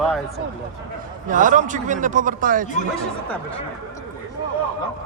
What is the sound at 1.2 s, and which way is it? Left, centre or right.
A man's voice, centre.